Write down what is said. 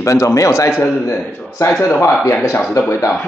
分钟，没有塞车，是不是？没错。塞车的话，2个小时都不会到。